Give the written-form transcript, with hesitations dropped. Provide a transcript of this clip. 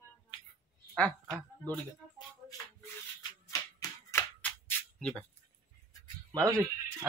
ଆ ଆ, ଦୌଡ଼ିକି ଯିବା ମାଉସୀ।